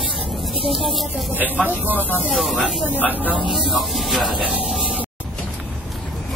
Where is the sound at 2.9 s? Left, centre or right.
Left.